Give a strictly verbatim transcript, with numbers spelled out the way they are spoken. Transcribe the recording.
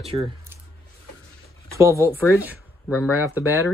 Your twelve volt fridge, run right off the battery.